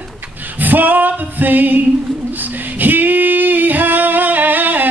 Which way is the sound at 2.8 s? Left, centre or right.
Right.